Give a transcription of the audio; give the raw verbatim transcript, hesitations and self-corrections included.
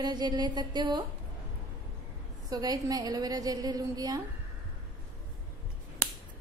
Jail ले सकते हो। सो गाइस, मैं aloe vera gel ले लूँगी यहाँ।